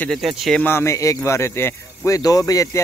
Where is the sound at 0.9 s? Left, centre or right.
Left.